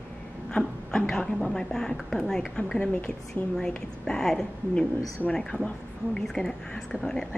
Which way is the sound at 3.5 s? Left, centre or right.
Centre.